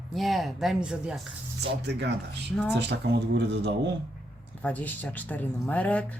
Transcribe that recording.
Nie, daj mi Zodiaka. Co ty gadasz? No. Chcesz taką od góry do dołu? 24 numerek.